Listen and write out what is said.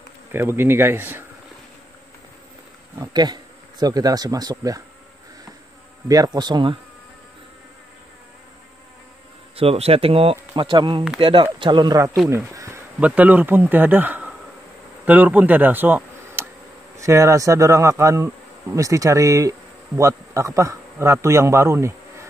Kayak begini, guys. Okey, so kita kasih masuk dia. Biar kosong ah. Sebab saya tengok macam tiada calon ratu ni. Bertelur pun tiada. Telur pun tiada. So, saya rasa dorang akan mesti cari buat apa, ratu yang baru ni.